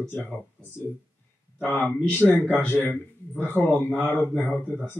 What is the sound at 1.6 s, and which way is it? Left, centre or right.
A man's voice, left.